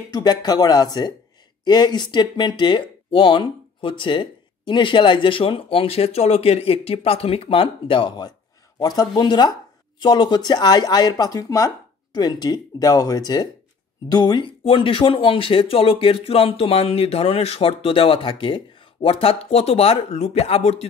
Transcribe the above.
একটু ব্যাখ্যা করা আছে। এ স্টেটমেন্টে 1 হচ্ছে ইনিশিয়ালাইজেশন অংশে চলকের একটি প্রাথমিক মান দেওয়া হয়, অর্থাৎ বন্ধুরা চলক হচ্ছে আই এর প্রাথমিক মান 20 দেওয়া হয়েছে। 2 কন্ডিশন অংশে চলকের চূড়ান্ত মান নির্ধারণের শর্ত দেওয়া থাকে, অর্থাৎ কতবার লুপে আবর্তিত।